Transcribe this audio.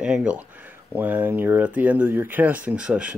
Angle. When you're at the end of your casting session.